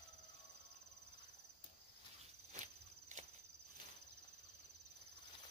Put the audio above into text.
(no speech)